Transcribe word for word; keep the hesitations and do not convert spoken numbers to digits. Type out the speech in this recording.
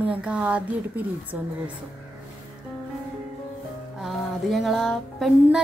ഞങ്ങൾക്ക് ആദ്യമായിട്ട് പീരീഡ്സ് വന്ന ദിവസം. അത് ഞങ്ങളാ പെണ്ണ.